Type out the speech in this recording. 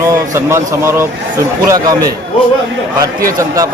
સન્માન સમારોહ સુરપુરા ગામે ભારતીય જનતા.